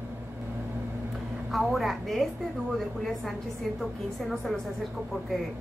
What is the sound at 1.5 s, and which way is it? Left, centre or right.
A woman's voice, centre.